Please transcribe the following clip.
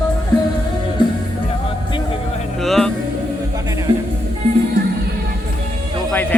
ถือ ดูไฟแส